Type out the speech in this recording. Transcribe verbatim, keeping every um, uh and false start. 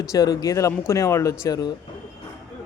వచ్చారు, గేదెలు అమ్ముకునే వాళ్ళు వచ్చారు.